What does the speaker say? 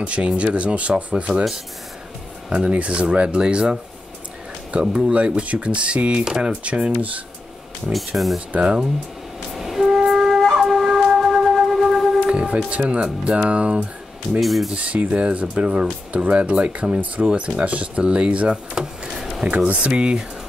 Change it, there's no software for this. Underneath is a red laser. Got a blue light which you can see kind of turns. Let me turn this down. Okay, if I turn that down, you may be able to see there's a bit of the red light coming through. I think that's just the laser. There go the three.